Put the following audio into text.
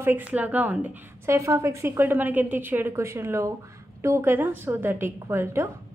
X లాగా ఉంది. So f of x equal to మనకి ఎంత ఇచ్చాడు క్వశ్చన్లో? 2 కదా. So that equal to